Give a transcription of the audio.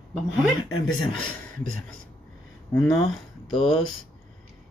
Vamos a ver. Empecemos, empecemos. Uno, dos.